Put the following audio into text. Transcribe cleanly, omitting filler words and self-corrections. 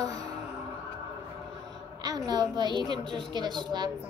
I don't know, but you can just get a slap from.